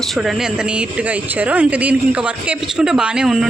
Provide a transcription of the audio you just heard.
చూడండి ఎంత నీట్గా ఇచ్చారో. ఇంకా దీనికి ఇంకా వర్క్ వేయించుకుంటే బాగానే ఉండు.